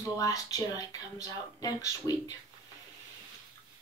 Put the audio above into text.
The Last Jedi comes out next week.